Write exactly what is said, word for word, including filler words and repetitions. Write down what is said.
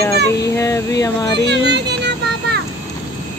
आ गई है अभी हमारी।